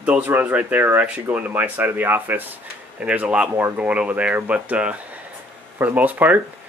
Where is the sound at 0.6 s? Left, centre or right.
Right.